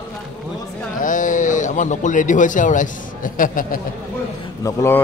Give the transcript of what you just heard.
এই আমাৰ নকুল ৰেডি হৈছে আৰু ৰাইজ নকুলৰ।